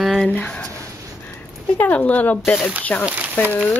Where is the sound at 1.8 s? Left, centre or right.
Left.